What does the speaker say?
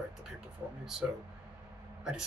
Write the paper for me. So I decided.